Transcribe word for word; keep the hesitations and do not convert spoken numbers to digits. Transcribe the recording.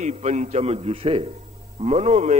પંચમ જુષે મનો.